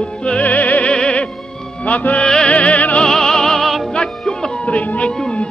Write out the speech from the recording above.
Te, catena che cchiù me strigne cchiù nun.